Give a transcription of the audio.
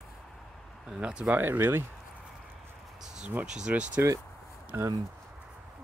And that's about it really. It's as much as there is to it.